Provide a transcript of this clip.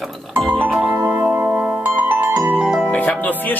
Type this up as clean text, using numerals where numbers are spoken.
Kann man sagen. Ich habe nur vier.